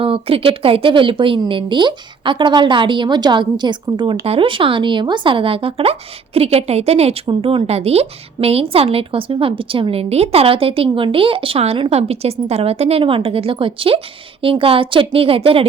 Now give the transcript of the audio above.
క్రికెట్కి అయితే వెళ్ళిపోయిందండి. అక్కడ వాళ్ళ డాడీ ఏమో జాగింగ్ చేసుకుంటూ ఉంటారు, షాను ఏమో సరదాగా అక్కడ క్రికెట్ అయితే నేర్చుకుంటూ ఉంటుంది. మెయిన్ సన్లైట్ కోసమే పంపించాములేండి. తర్వాత అయితే ఇంకోండి షానుని పంపించేసిన తర్వాత నేను వంటగదిలోకి వచ్చి ఇంకా చట్నీకి అయితే రెడీ.